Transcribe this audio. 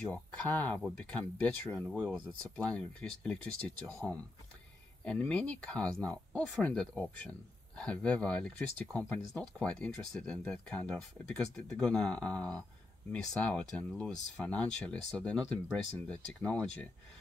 Your car would become battery on wheels that's supplying electricity to home. And many cars now offering that option. However, electricity companies not quite interested in that kind of, because they're gonna miss out and lose financially, so they're not embracing the technology.